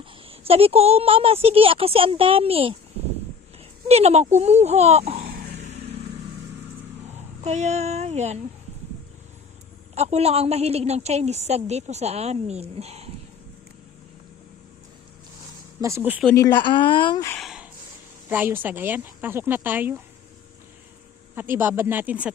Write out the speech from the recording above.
Sabi ko, "Oh mama, sige, kasi ang dami." Hindi naman kumuha. Kaya, yan. Ako lang ang mahilig ng Chinese sag dito sa amin. Mas gusto nila ang rayo sag. Ayan, pasok na tayo. At ibabad natin sa